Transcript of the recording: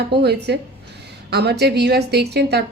হয়েছে। আমার যে ভিউয়ার্স দেখছেন তার।